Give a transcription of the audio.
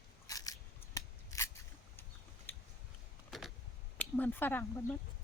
เหมือนฝรั่งเบิด